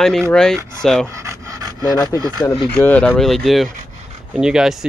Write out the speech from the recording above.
Timing right. So, man, I think it's going to be good. I really do. And you guys see.